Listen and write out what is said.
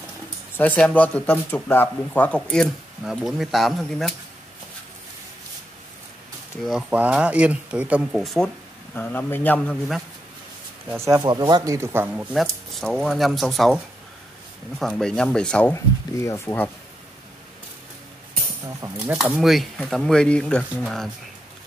Xe xem đo từ tâm trục đạp đến khóa cọc yên là 48 cm. Từ khóa yên tới tâm cổ phốt là 55 cm. Thì xe phù hợp cho bác đi từ khoảng 1m65 66 đến khoảng 75 76 đi phù hợp. Khoảng 1m80 hay 80 đi cũng được, nhưng mà.